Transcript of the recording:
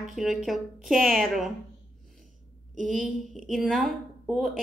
Aquilo que eu quero e não o